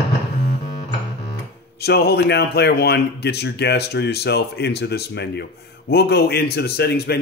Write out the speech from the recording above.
So holding down player one gets your guest or yourself into this menu. We'll go into the settings menu.